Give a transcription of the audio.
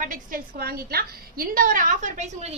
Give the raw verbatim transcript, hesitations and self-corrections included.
டெக்ஸ்டைல்ஸ்க்கு வாங்கிக்கலாம். இந்த ஒரு ஆஃபர் பிரைஸ் உங்களுக்கு.